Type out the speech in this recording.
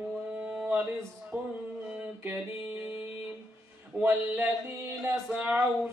ورزق كريم. والذين سعوا.